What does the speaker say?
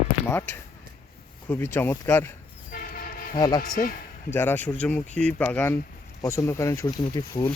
মাঠ খুবই চমৎকার লাগছে। যারা সূর্যমুখী বাগান পছন্দ করেন, সূর্যমুখী ফুল।